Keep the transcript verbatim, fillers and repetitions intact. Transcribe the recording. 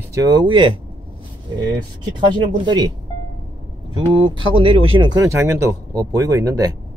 저 위에 에, 스키 타시는 분들이 쭉 타고 내려오시는 그런 장면도 어, 보이고 있는데.